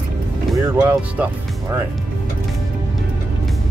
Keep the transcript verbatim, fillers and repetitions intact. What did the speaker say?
Weird, wild stuff. All right.